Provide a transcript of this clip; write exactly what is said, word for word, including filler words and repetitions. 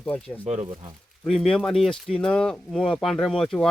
महत्वाची असते. बरोबर, हा. प्रीमियम आणि एस टीनं मुळ पांढऱ्या मुळाची वाढ.